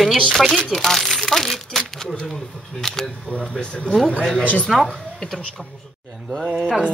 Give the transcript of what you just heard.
Не шпагетти, а спагетти. Лук, чеснок, петрушка. Так,